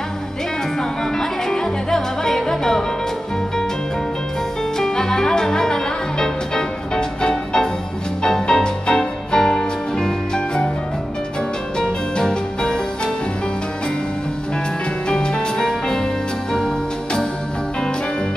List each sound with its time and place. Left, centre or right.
0.7 s music: centre
4.7 s music: centre
12.2 s music: left
15.0 s music: left